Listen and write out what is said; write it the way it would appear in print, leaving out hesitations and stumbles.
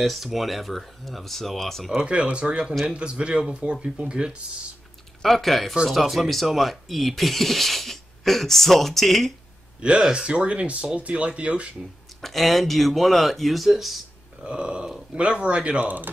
Best one ever. That was so awesome. Okay, let's hurry up and end this video before people get Okay, first off, let me sell my EP. Salty? Yes, you're getting salty like the ocean. And you want to use this? Whenever I get on.